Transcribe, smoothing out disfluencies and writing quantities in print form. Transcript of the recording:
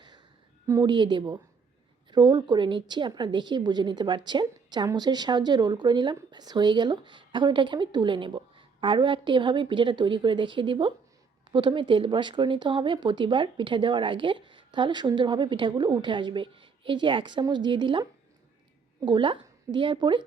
মুড়িয়ে দেব। রোল করে নিচ্ছি, আপনারা দেখেই বুঝে নিতে পারছেন। চামচের সাহায্যে রোল করে নিলাম, ব্যাস হয়ে গেল। এখন এটাকে আমি তুলে নেব। আরও একটা এভাবে পিঠাটা তৈরি করে দেখিয়ে দিব। প্রথমে তেল ব্রাশ করে নিতে হবে প্রতিবার পিঠা দেওয়ার আগে, তাহলে সুন্দরভাবে পিঠাগুলো উঠে আসবে। এই যে এক চামচ দিয়ে দিলাম গোলা, দেওয়ার পরে।